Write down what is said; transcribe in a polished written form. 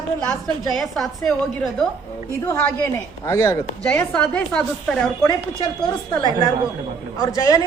Last ಅಲ್ಲಿ ಜಯ ಸಾಧಿಸೇ ಹೋಗಿರೋದು. ಇದು ಹಾಗೇನೆ. ಹಾಗೆ ಆಗುತ್ತೆ. ಜಯ ಸಾಧೆ ಸಾಧಿಸ್ತಾರೆ ಅವ್ರ. ಕೊನೆ ಪಿಕ್ಚರ್ ತೋರಿಸ್ತಲ್ಲ ಎಲ್ಲಾರ್ಗು, ಅವ್ರ ಜಯನೇ.